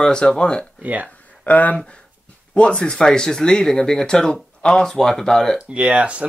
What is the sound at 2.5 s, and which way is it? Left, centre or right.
Speech, left.